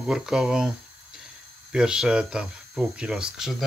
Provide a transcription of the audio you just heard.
Ogórkową. Pierwszy etap pół kilo skrzydeł.